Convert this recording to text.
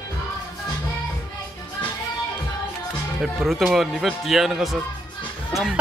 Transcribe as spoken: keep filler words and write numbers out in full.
My broer het hom 'n nuwe deur ingesit.